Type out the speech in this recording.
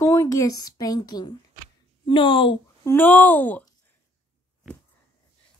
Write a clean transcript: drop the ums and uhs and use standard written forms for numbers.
Go and get a spanking. No, no!